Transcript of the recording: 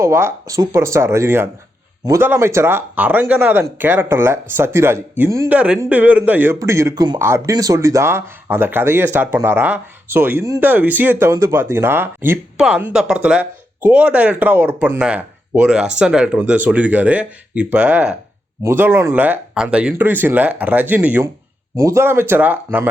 ஹீரோவா super star Rajinikanth, முதலமைச்சராக அரங்கநாதன் கேரக்டரில் சத்யராஜ், இந்த ரெண்டு பேரும் தான் எப்படி இருக்கும் அப்படின்னு சொல்லி தான் அந்த கதையே ஸ்டார்ட் பண்ணாராம். ஸோ இந்த விஷயத்தை வந்து பார்த்தீங்கன்னா இப்போ அந்த படத்தில் கோ டைரக்டராக ஒர்க் பண்ண ஒரு அசிஸ்டன்ட் டைரக்டர் வந்து சொல்லியிருக்காரு. இப்போ முதல்வனில் அந்த இன்டர்வியூ சீனில் ரஜினியும் முதலமைச்சராக நம்ம